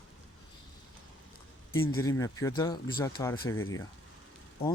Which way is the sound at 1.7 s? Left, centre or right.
Left.